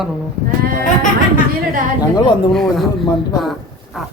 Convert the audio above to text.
ഞങ്ങൾ വന്നു.